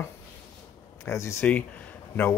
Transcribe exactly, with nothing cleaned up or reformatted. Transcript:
As you see, no.